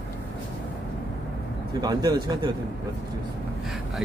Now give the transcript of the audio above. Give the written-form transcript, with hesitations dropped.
제가 안전한 시간대가 되면 말씀드리겠습니다.